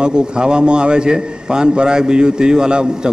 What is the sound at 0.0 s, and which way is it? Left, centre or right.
A man's voice, right.